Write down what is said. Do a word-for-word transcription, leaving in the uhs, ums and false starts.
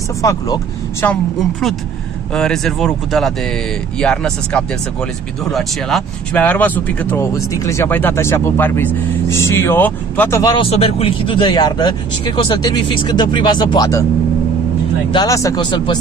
Să fac loc și am umplut uh, rezervorul cu de-ăla de iarnă să scap de el, să golesc bidonul acela și mi-a rămas un pic într-o sticlă și am mai dat așa pe parbriz. Și eu toată vara o să merg cu lichidul de iarnă și cred că o să-l termin fix când dă prima zăpadă. Dar lasă că o să-l păstrez.